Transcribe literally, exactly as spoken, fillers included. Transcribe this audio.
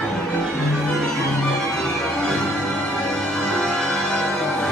(no speech)